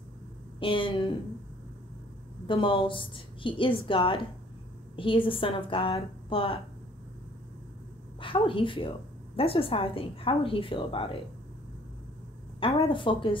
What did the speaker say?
In the most, he is God. He is the Son of God, but how would he feel? That's just how I think. How would he feel about it? I'd rather focus.